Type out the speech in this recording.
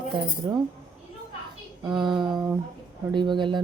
ಇದ್ರು. ನೋಡಿ, ಇವಾಗೆಲ್ಲ.